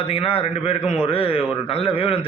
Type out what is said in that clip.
பார்த்தீங்கன்னா ரெண்டு பேருக்கும் ஒரு ஒரு நல்ல வேவ்லென்த்.